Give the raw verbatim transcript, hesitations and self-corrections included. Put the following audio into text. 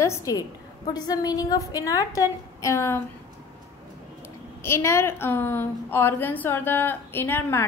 The state. What is the meaning of inert? Then uh, inner uh, organs or the inner matter.